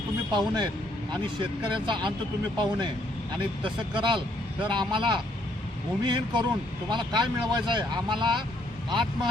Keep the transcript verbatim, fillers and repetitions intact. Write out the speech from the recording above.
तुम्ही पाहू नयेत आणि शेतकऱ्यांचा अंत तुम्ही पाहू नये. आणि तसं कराल तर आम्हाला भूमिहीन करून तुम्हाला काय मिळवायचं आहे? आम्हाला आत्म.